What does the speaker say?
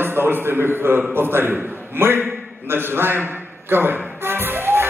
С удовольствием их повторю. Мы начинаем КВН.